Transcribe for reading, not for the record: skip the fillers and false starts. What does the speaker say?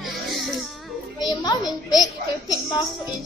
When your mouth is big, you can fit more food.